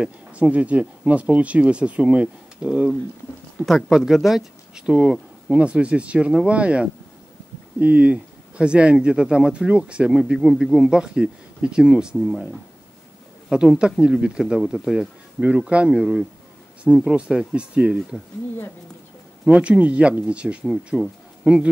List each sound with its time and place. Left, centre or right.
0.0 s speech: centre
3.6 s speech: centre
12.2 s speech: centre
13.5 s speech: centre
15.4 s speech: centre
19.4 s speech: centre
20.6 s speech: centre
21.4 s speech: right